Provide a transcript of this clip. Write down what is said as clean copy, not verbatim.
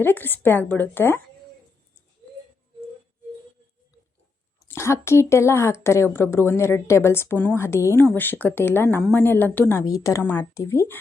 Crispy ಆಗಿಬಿಡುತ್ತೆ. ಅಕ್ಕಿ ಹಿಟ್ಟೆಲ್ಲ ಹಾಕ್ತಾರೆ ಒಬ್ಬೊಬ್ಬರು 1-2 ಟೇಬಲ್ ಸ್ಪೂನು, ಅದೇನು ಅವಶ್ಯಕತೆ ಇಲ್ಲ. ನಮ್ಮ ಮನೆಯಲ್ಲಂತೂ ನಾವು ಈ ಥರ ಮಾಡ್ತೀವಿ.